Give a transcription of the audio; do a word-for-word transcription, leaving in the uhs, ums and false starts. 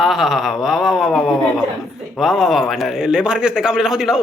हा हा हा वा वा वा वा वा वा वा वा वा वा वा वा, लय भारी दिसते कांबळे. राहू दिला.